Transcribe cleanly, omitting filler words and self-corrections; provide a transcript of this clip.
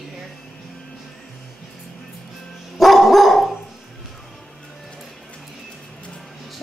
Here.